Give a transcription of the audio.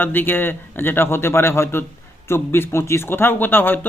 দিকে যেটা হতে পারে হয়তো 24-25, কোথাও কোথাও হয়তো।